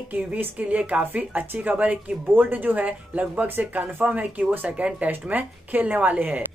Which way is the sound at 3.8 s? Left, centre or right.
Right.